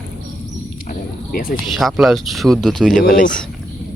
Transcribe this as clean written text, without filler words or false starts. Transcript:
শাপলা শুদ্ধ তুলে ফেলাইছে।